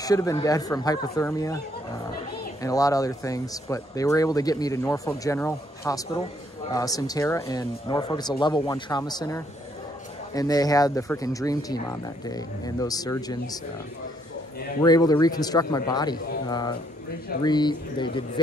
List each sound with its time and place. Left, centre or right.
0.0 s speech: centre
2.6 s speech: centre
14.8 s speech: centre